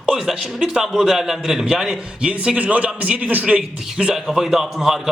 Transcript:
O yüzden şimdi lütfen bunu değerlendirelim. Yani 7-8 gün hocam biz 7 gün şuraya gittik. Güzel kafayı dağıttın, harika.